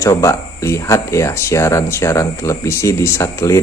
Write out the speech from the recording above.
Coba lihat ya siaran-siaran televisi di satelit.